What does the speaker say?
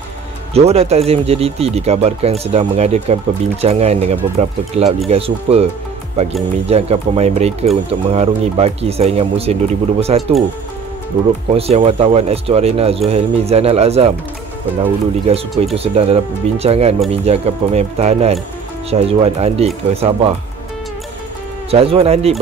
Johor Darul Ta'zim JDT dikabarkan sedang mengadakan perbincangan dengan beberapa kelab Liga Super bagi meminjamkan pemain mereka untuk mengharungi baki saingan musim 2021. Menurut perkongsian wartawan Astro Arena Zulhelmi Zainal Azam, pendahulu Liga Super itu sedang dalam perbincangan meminjamkan pemain pertahanan Syazwan Andik ke Sabah. Syazwan Andik.